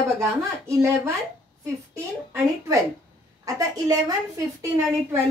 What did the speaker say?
बघा हा, 11, 15 आणि 12. आता 11, 15 आणि 12.